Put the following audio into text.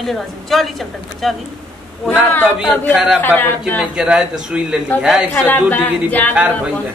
चली चलतन त चली। ना तबीयत खराब बा, बड़की में के रहे तो सुई ले ली है, 102 डिग्री बुखार भइल।